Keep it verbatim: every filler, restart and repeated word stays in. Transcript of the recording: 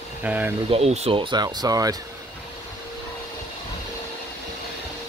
And we've got all sorts outside.